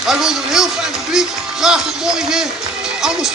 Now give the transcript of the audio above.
Wij vonden het een heel fijn publiek. Graag tot morgen. Anders.